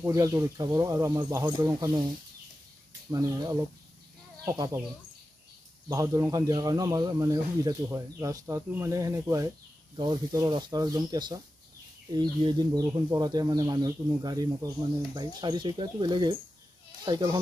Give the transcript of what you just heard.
পৰিয়ালটো ৰক্ষা পৰক আৰু আমাৰ বাঁহৰ দলংখনো মানে অলপ সকাহ পাব। বাঁহৰ দলংখন দিয়াৰ কাৰণেও আমাৰ মানে সুবিধাটো হয়। ৰাস্তাটো মানে সেনেকুৱাই, গাঁৱৰ ভিতৰৰ ৰাস্তা একদম কেঁচা। এই দুই এদিন বৰষুণ পৰাতে মানে মানুহৰ কোনো গাড়ী মটৰ মানে বাইক চাৰিচকীয়াটো বেলেগেই, চাইকেলখন।